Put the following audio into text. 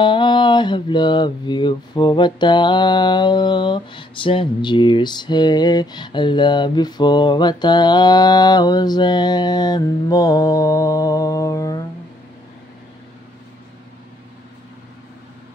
I have loved you for 1,000 years. Hey, I love you for 1,000 more.